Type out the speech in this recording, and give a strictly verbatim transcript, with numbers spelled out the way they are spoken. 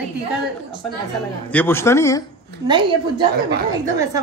टीका अपन ऐसा लगा। ये पूछता नहीं है। नहीं, ये पूछ जाता है बेटा, एकदम ऐसा।